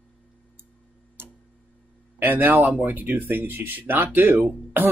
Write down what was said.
And now I'm going to do things you should not do.